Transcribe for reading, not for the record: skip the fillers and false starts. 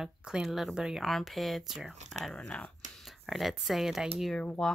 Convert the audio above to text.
Clean a little bit of your armpits, or I don't know. Or let's say that you're walking.